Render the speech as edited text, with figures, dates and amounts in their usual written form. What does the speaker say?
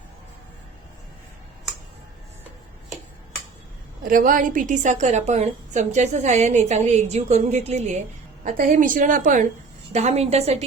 रवा आणि पिठी साखर आपण चमच्याच्या साहाय्याने चांगली एकजीव करून घेतलेली आहे. आता हे मिश्रण आपण 10 मिनिटांसाठी.